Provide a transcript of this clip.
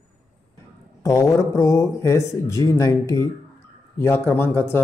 Tower pro SG90 या क्रमांकाचा.